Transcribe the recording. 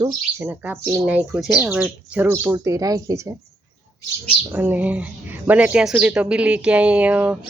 જેને કાપી નાખ્યું છે, હવે જરૂર પૂરતી રાખી છે. અને બને ત્યાં સુધી તો બિલ્લી ક્યાંય.